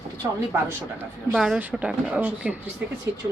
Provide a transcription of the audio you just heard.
হচ্ছে অনলি 1200 টাকা। 1200 টাকা, ওকে। 36 থেকে 46।